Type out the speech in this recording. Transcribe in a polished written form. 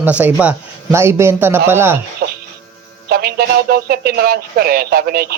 Na sa iba. Naibenta na pala. Sa Mindanao daw sir, tinransfer eh. Sabi na.